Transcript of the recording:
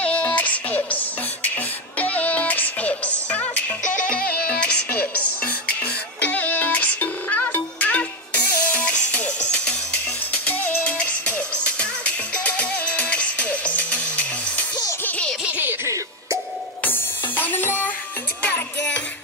Hips, hips, hips, hips, hips, hips, hips, hips, hips, hips, hips, hips. 오늘 나 특별하게.